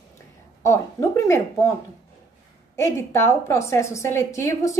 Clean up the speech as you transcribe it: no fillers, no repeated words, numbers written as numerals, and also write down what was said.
Olha, no primeiro ponto, edital processo seletivo.